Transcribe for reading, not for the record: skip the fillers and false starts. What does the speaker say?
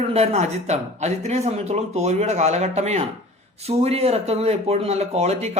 ഉണ്ടായിരുന്ന അജിത്താണ്. അജിത്തിനെ സംബന്ധിച്ചോളം തോൽവിയുടെ കാലഘട്ടമേയാണ്. സൂര്യ ഇറക്കുന്നത് എപ്പോഴും നല്ല ക്വാളിറ്റി.